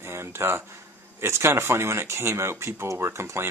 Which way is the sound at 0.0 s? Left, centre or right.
Right.